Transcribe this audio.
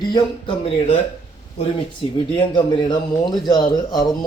വിഡിയം കമ്പനിയുടെ ഒരു മിക്സി, വിഡിയം കമ്പനിയുടെ 3 ജാറ്.